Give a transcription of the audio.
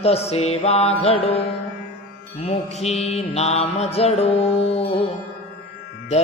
सेवा घडो, मुखी नाम जडो.